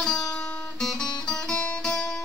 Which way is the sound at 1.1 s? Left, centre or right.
Centre.